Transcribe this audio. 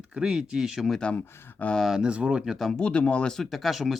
Відкриті, що ми там незворотньо там будемо, але суть така, що ми.